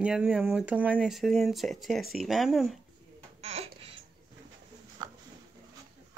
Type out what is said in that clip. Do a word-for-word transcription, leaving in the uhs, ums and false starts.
Mi amor, tú amaneces bien sexy así, ¿verdad, mi amor?